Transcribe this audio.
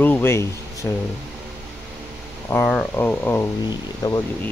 Rooway. So Rooway.